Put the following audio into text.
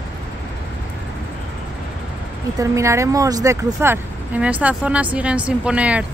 Y terminaremos de cruzar. En esta zona siguen sin poner